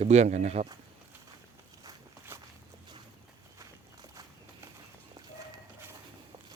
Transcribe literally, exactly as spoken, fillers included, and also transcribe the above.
ระเบื้องกันนะครับ